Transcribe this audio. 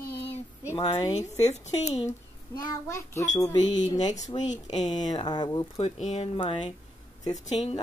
My 15, now which will be next week, and I will put in my $15.